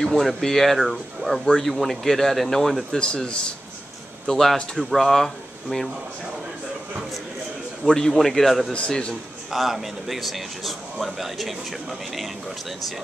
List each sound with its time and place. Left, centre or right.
0.0 s speech: centre
3.0 s a man's voice: centre
4.3 s speech: centre
7.8 s speech: centre
8.7 s a man's voice: left
9.5 s speech: centre